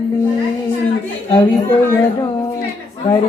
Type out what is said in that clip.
ಕವಿತೆಯನು.